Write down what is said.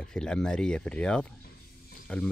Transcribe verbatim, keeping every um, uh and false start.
في العمارية في الرياض.